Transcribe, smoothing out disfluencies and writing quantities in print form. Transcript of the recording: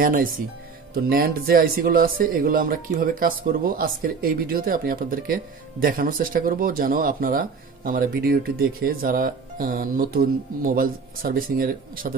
আইসি। তো ন্যান্ড যে আইসিগুলো আছে এগুলো আমরা কিভাবে কাজ করব আজকের এই ভিডিওতে আপনি আপনাদেরকে দেখানোর চেষ্টা করব, যেন আপনারা আমার ভিডিওটি দেখে যারা নতুন মোবাইল সার্ভিসিং এর সাথে।